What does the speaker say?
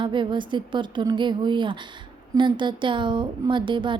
व्यवस्थित परतून घेऊया. नंतर त्यामध्ये.